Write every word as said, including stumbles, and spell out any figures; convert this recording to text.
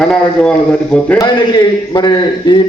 అనారోగ్యం వల్ల చనిపోతే ఆయనకి మరి ఈ.